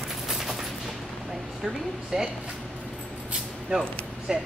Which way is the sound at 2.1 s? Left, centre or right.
Centre.